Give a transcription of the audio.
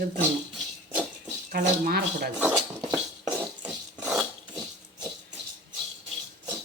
நிறுத்தணும், கலர் மாறக்கூடாது.